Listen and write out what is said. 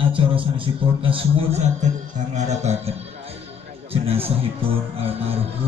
Acara sanesipun kasuwun saged hanglarapaken jenazahipun almarhum.